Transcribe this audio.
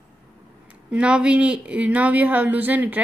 Now we have loosened it, right?